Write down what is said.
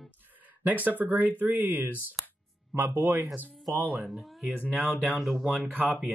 Next up for grade 3s, my boy has fallen. He is now down to 1 copy.